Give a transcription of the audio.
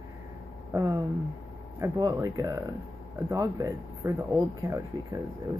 I bought like a dog bed for the old couch because it was